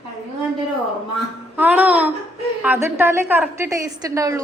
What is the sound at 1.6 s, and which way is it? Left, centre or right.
A woman's voice, centre.